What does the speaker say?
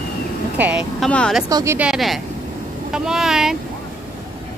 Okay, come on. Let's go get Dada. Come on.